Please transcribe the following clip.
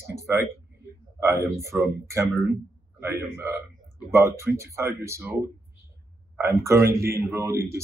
Kenfack. I am from Cameroon. I am about 25 years old. I'm currently enrolled in the